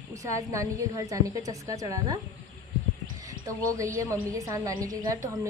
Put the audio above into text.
उसे आज नानी के घर जाने का चस्का चढ़ा था, तो वो गई है मम्मी के साथ नानी के घर। तो हमने।